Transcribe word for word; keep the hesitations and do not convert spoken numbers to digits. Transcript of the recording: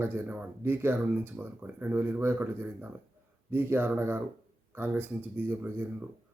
చేరిన వాళ్ళు డీకే అరుణ నుంచి మొదలుకొని రెండు వేల ఇరవై ఒకటిలో జరిగింది ఆమె. డీకే అరుణ గారు కాంగ్రెస్ నుంచి బీజేపీలో చేరినారు.